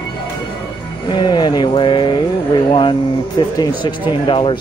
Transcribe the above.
Anyway, we won $15, $16.